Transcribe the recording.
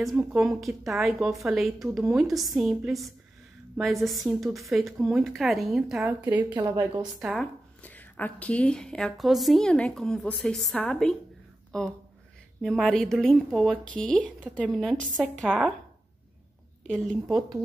Mesmo como que tá, igual eu falei, tudo muito simples, mas assim, tudo feito com muito carinho, tá? Eu creio que ela vai gostar. Aqui é a cozinha, né? Como vocês sabem, ó. Meu marido limpou aqui, tá terminando de secar. Ele limpou tudo.